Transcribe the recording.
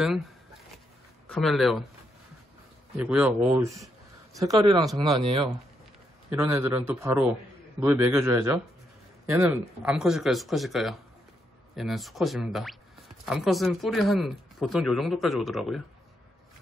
카멜레온 이고요. 오우, 색깔이랑 장난 아니에요. 이런 애들은 또 바로 물 먹여줘야죠. 얘는 암컷일까요? 수컷일까요? 얘는 수컷입니다. 암컷은 뿔이 한 보통 요 정도까지 오더라고요.